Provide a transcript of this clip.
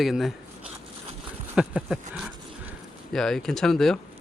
되겠네. 야, 이거 괜찮은데요?